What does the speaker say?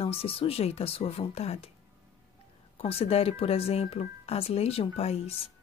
Não se sujeita à sua vontade. Considere, por exemplo, as leis de um país.